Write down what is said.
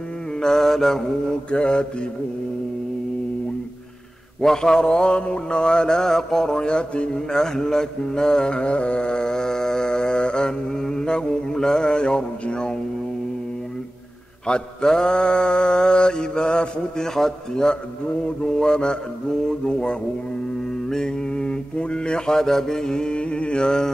لَهُ كَاتِبُونَ. وَحَرَامٌ عَلَىٰ قَرْيَةٍ أَهْلَكْنَاهَا أَنَّهُمْ لَا يَرْجِعُونَ. حَتَّىٰ إِذَا فُتِحَتْ يَأْجُوجُ وَمَأْجُوجُ وَهُم مِّن كُلِّ حَدَبٍ.